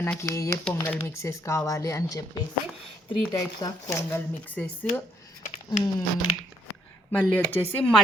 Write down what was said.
నాకు ఏ ఏ పొంగల్ మిక్సెస్ కావాలి అని చెప్పేసి 3 types of pongal mixes. మళ్ళీ వచ్చేసి.